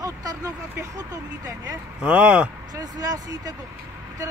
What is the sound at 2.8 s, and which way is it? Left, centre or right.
Speech, right.